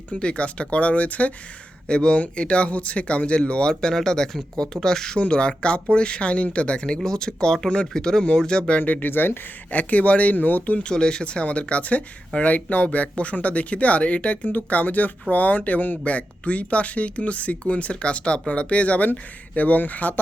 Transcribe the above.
কিন্তু এই কাজটা করা রয়েছে। এবং এটা হচ্ছে কামিজের লোয়ার প্যানেলটা দেখেন কতটা সুন্দর, আর কাপড়ের শাইনিংটা দেখেন। এগুলো হচ্ছে কটনের ভিতরে মোরজা ব্র্যান্ডের ডিজাইন, একেবারেই নতুন চলে এসেছে আমাদের কাছে। Right now back পোর্শনটা দেখিয়ে দিই। আর এটা কিন্তু কামিজের ফ্রন্ট এবং ব্যাক দুই পাশেই কিন্তু সিকোয়েন্সের কাজটা আপনারা পেয়ে যাবেন এবং হাতা।